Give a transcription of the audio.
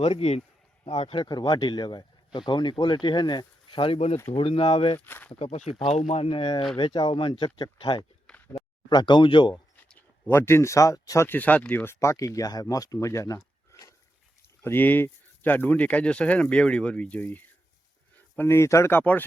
વર્ગીને આ ખરેખર વાઢી લેવાય તો ઘઉંની ક્વોલિટી છે ને સારી બને, ધૂળ ના આવે કે પછી ભાવમાં ને વેચાવામાં ને ચકચક થાય. આપણા ઘઉં જુઓ, વધીને 6થી 7 દિવસ પાકી ગયા છે મસ્ત મજાના. હજી ત્યાં ડુંડી કાયદેસર છે ને બેવડી વરવી જોઈએ, પણ એ તડકા પડશે.